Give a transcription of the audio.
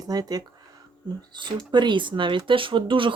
Знаєте, як, ну, сюрприз навіть. Теж от дуже.